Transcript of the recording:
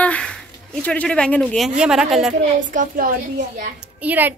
ये छोटे छोटे बैंगन उगे हैं। ये हमारा कलर रोज का फ्लावर भी है। ये रेड।